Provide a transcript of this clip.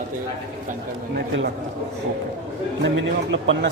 ते pan card. नाही, ते लागतं. ओके. नाही, मिनिमम आपलं 50.